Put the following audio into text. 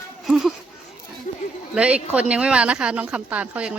เหลืออีกคนยังไม่มานะคะ น้องคำตาลเขายังไม่